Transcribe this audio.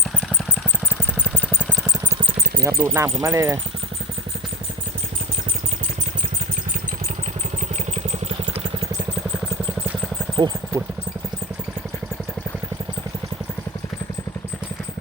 นี่ครับดูดน้ำขึ้นมาเลยนะ โอ้โห